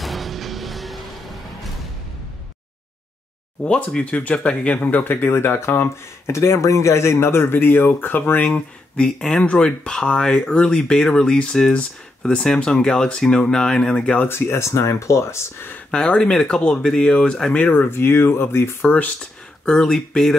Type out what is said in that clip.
What's up YouTube? Jeff back again from DopeTechDaily.com, and today I'm bringing you guys another video covering the Android Pie early beta releases for the Samsung Galaxy Note 9 and the Galaxy S9 Plus. Now, I already made a couple of videos. I made a review of the first early beta